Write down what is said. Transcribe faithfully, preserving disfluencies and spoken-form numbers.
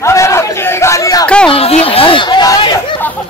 क्या मार दिया यार।